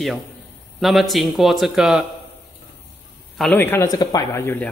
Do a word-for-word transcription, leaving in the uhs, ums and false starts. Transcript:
哦。那么经过这个，啊，如果你看到这个 pipe 啊，有两。